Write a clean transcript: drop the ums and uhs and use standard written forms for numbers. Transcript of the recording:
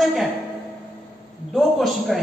क्या है? दो कोशिकाएं।